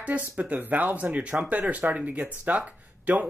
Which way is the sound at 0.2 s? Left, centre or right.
Right.